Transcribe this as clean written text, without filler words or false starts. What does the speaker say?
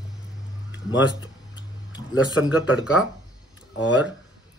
मस्त लहसुन का तड़का और।